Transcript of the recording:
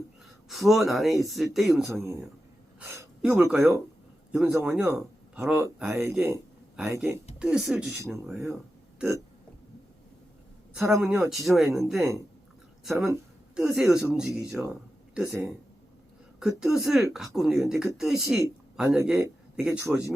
구원 안에 있을 때의 음성이에요. 이거 뭘까요? 음성은요, 바로 나에게 뜻을 주시는 거예요. 뜻. 사람은요, 지정했는데 사람은 뜻에 의해서 움직이죠. 뜻에. 그 뜻을 갖고 움직이는데 그 뜻이 만약에 내게 주어지면